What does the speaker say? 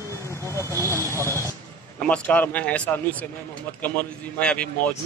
नमस्कार, मैं ऐसा न्यूज़ से मैं मोहम्मद कमर जी, मैं अभी मौजूद।